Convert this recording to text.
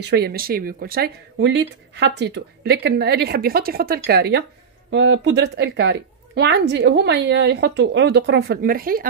شوية مشاوي وكل شيء، وليت حطيته، لكن اللي يحب يحط يحط الكاري، بودره الكاري. وعندي هما يحطوا عود قرنفل مرحي.